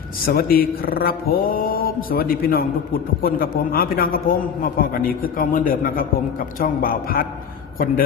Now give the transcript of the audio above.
สวัสดีครับผม สวัสดีพี่น้องทุกผู้ทุกคนครับผมเอาพี่น้องครับผม มาพบกันอีกคือเก่าเหมือนเดิมนะครับผมกับช่องบ่าวพัดคนเดิม